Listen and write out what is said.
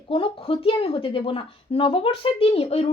কোনো ক্ষতি আমি হতে দেব না। নববর্ষের দিনই ওই।